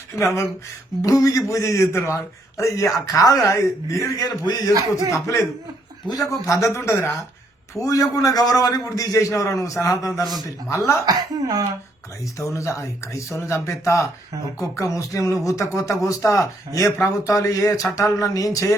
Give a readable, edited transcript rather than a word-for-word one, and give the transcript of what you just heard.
నమ్మకు. భూమికి పూజ చేస్తారు వాడు. అరే కాదురా, దేనికైనా పూజ చేసుకోవచ్చు, తప్పలేదు. పూజకు పద్ధతి ఉంటదిరా. పూజకున్న గౌరవాన్ని ఇప్పుడు తీసేసినవరా నువ్వు సనాతన ధర్మం పేరు. మళ్ళా క్రైస్తవులను చంపేస్తా, ఒక్కొక్క ముస్లింలు ఊత కోత కోస్తా, ఏ ప్రభుత్వాలు ఏ చట్టాలు నన్ను ఏం చేయలేవు.